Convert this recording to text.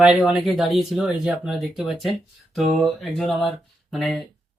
বাইরে অনেকেই দাঁড়িয়েছিল, এই যে আপনারা দেখতে পাচ্ছেন। তো একজন আমার মানে